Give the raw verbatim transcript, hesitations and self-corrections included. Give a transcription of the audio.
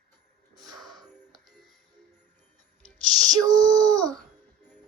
Чо?